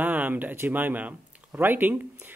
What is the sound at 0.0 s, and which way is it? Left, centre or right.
Speech, right.